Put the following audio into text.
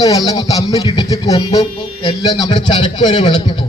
വള്ളങ്ങൾ തമ്മിലിടിച്ച് കൊമ്പും എല്ലാം നമ്മുടെ ചരക്ക് വരെ വെള്ളത്തിൽ പോകും.